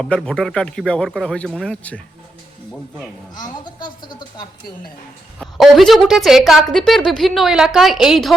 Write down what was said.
আপনার voter card কি ব্যবহার করা হয়েছে মনে হচ্ছে? আমাদের কাছ থেকে তো কার্ড কেউ নেয়নি। অভিযোগ উঠেছে, কাকদ্বীপের বিভিন্ন এলাকায় এই ধরনের।